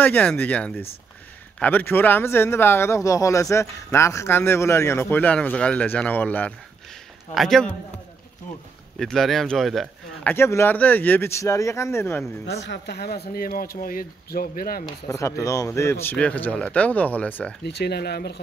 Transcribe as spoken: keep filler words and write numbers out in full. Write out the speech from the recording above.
Ekan degandingiz. Ha, bir ko'ramiz endi bag'ida, xudo xolasa, narxi qanday bo'lar ekan. Qo'ylarimizni qaranglar, jonivorlar. Aka, etlari ham joyida. Aka, bularni yeb ichishlariga qanday, nima deymiz? Bir hafta hammasini yemoq ichmoqga javob beramiz. Bir hafta davomida yeb ichish bexijolat, xudo xolasa. Лечения larni bir.